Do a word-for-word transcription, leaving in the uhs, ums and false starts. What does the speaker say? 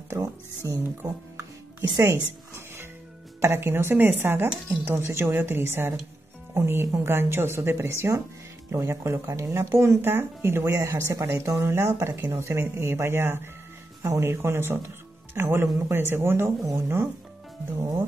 Cuatro, cinco y seis. Para que no se me deshaga, entonces yo voy a utilizar un, un gancho de estos de presión. Lo voy a colocar en la punta y lo voy a dejar separadito a un lado para que no se me eh, vaya a unir con los otros. Hago lo mismo con el segundo, uno, dos.